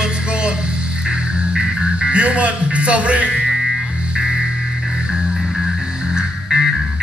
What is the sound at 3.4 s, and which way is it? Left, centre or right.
Music, centre.